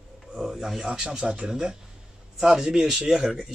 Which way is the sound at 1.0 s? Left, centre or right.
Right.